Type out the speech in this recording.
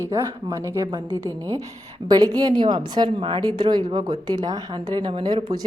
ಈಗ ಮನೆಗೆ ಬಂದಿದ್ದೀನಿ. ಬೆಳಿಗ್ಗೆ ನೀವು ಅಬ್ಸರ್ವ್ ಮಾಡಿದ್ರೋ ಇಲ್ವೋ ಗೊತ್ತಿಲ್ಲ, ಅಂದರೆ ನಮ್ಮ ಮನೆಯವರು ಪೂಜೆ.